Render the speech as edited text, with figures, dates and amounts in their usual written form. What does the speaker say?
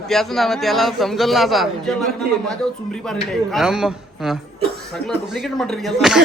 त्याच ना, मग त्याला समजल ना असा. तुझ्या लग्नाला माझ्यावर चुमरी पारेल. हा मग, हा. सगळं डुप्लिकेट मटेरियल.